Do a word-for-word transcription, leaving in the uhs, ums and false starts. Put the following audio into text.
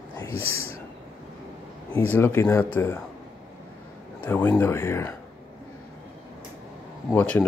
He's he's looking at the the window here, watching.